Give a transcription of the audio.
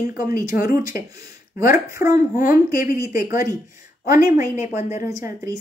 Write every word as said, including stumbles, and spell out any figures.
ઇન્કમની જરૂર છે, work from home કેવી રીતે કરી અને મહિને પંદર હજાર, ત્રીસ.